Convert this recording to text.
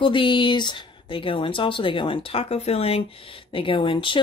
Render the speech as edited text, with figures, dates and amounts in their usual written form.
These, they go in salsa, they go in taco filling, they go in chili.